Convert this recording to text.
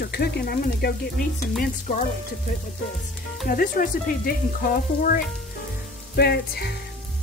Cooking, I'm going to go get me some minced garlic to put with this. Now this recipe didn't call for it, but